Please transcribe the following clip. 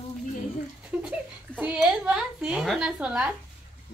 Sí es, va, sí, una solar.